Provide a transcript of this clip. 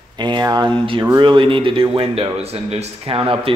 And you really need to do windows and just count up the